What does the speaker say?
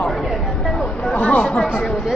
但是我觉得20、30，我觉得。